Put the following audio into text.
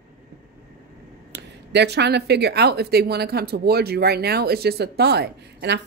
They're trying to figure out if they want to come towards you. Right now, it's just a thought. And I